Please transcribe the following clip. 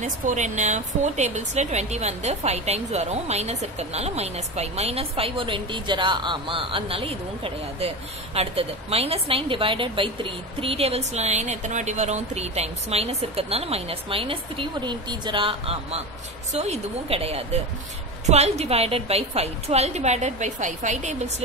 -4 என்ன? 4 டேபிள்ஸில் 20 வந்து 5 டைம்ஸ் வரும். மைனஸ் இருக்கிறதுனால -5. -5 ஒரு இன்டீஜரா? ஆமாம், அதனால இதுவும் கிடையாது. அடுத்தது -9 divided by 3. 3 டேபிள்ஸ்ல 9 எத்தனை வாட்டி வரும்? 3 டைம்ஸ். மைனஸ் இருக்கிறதுனால மைனஸ். -3 ஒரு இன்டீஜரா? ஆமாம், ஸோ இதுவும் கிடையாது. 12 divided by 5. 12 divided by 5, 5 டேபிள்ஸ்ல.